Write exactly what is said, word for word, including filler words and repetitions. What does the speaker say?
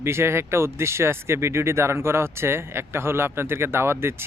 বিশেষ একটা উদ্দেশ্য আজকে ভিডিওটি ধারণ করা হচ্ছে। একটা হলো আপনাদেরকে দাওয়াত দিচ্ছি।